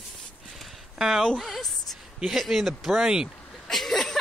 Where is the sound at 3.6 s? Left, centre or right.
Centre.